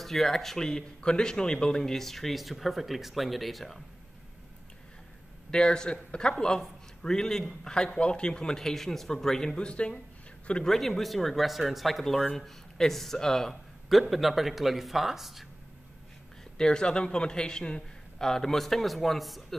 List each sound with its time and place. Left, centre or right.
0.0 s speech: centre
5.5 s a man's voice: centre
10.6 s a man's voice: centre
13.8 s speech: centre
16.5 s a man's voice: centre